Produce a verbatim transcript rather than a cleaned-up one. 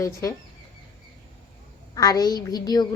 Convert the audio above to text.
হয়েছে। আর এই ভিডিওগুলো।